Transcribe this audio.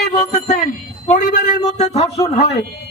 বলতেছেন পরিবারের মধ্যে ধর্ষণ হয়।